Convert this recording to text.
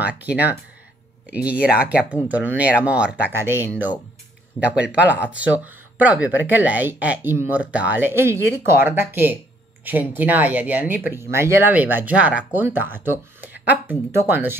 Macchina gli dirà che appunto non era morta cadendo da quel palazzo proprio perché lei è immortale e gli ricorda che centinaia di anni prima gliel'aveva già raccontato appunto quando si